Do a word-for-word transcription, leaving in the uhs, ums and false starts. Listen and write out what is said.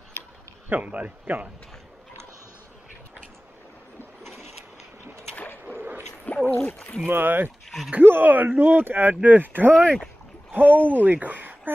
Come on, buddy. Come on. Oh my God, look at this tank! Holy crap!